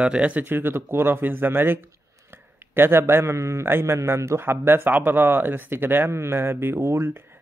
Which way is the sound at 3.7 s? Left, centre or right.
Right.